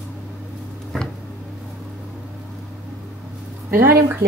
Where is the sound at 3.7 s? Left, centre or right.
Right.